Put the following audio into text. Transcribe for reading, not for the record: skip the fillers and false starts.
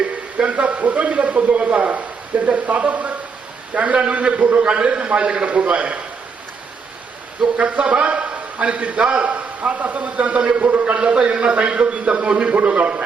त्यांचा फोटो मी त्यात दोघाचा त्यांच्या ताटापुढे कॅमेरा नेऊन मी फोटो काढले, ते माझ्याकडे फोटो आहे. जो कच्चा भात आणि ती डाळ खात असताना त्यांचा मी फोटो काढला होता. यांना सांगितलं, तुमच्या समोर मी फोटो काढतोय.